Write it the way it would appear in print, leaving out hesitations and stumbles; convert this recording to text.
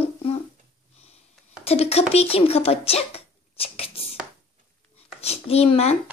Tabii kapıyı kim kapatacak? Çıkıt. Kilitleyeyim ben.